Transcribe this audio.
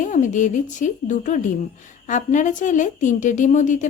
আমি দিয়ে দিচ্ছি দুটো ডিম। আপনারা চাইলে তিনটে ডিমও দিতে।